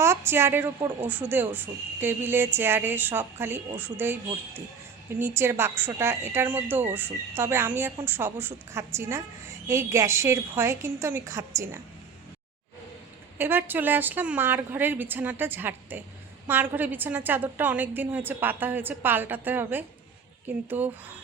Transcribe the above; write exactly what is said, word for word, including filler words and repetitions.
সব চেয়ারের ওপর ওষুধে ওষুধ, টেবিলে চেয়ারে সব খালি ওষুধেই ভর্তি। নিচের বাক্সটা, এটার মধ্যেও ওষুধ। তবে আমি এখন সব ওষুধ খাচ্ছি না, এই গ্যাসের ভয়ে কিন্তু আমি খাচ্ছি না। এবার চলে আসলাম মার ঘরের বিছানাটা ঝাড়তে। মার ঘরের বিছানার চাদরটা অনেক দিন হয়েছে পাতা হয়েছে, পাল্টাতে হবে, কিন্তু।